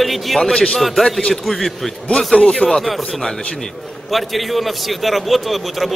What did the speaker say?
Пане Чечетов, дайте чітку відповідь. Будете голосувати персонально чи ні? Партия регионов всегда работала, будет работать.